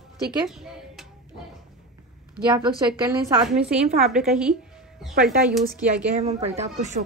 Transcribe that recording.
ठीक है, ये आप लोग चेक कर लें। साथ में सेम फैब्रिक का ही पलटा यूज़ किया गया है, मैं पलटा आपको शो।